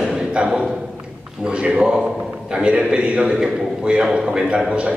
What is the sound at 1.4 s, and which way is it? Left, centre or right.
A man's voice, right.